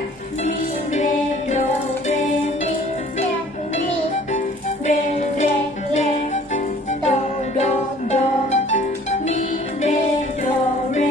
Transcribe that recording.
มีเรโดเรมี มี เรเรเร โดโดโด มีเรโดเร